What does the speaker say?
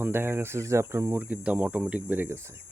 দেখা গেছে যে আপনার মুরগির দাম অটোমেটিক বেড়ে গেছে।